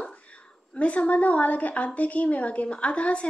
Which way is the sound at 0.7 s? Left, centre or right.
Left.